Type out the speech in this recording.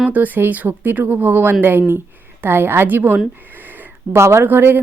মতো সেই শক্তিটুকু ভগবান দেয়নি। তাই আজীবন বাবার ঘরে।